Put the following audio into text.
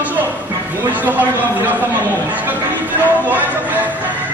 しょう。もう一度春が皆様のお近くに行ってのご挨拶です。